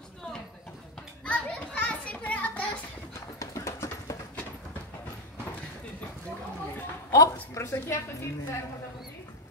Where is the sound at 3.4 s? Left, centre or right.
Left.